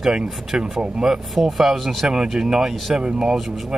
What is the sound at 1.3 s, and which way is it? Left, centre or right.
Speech, centre.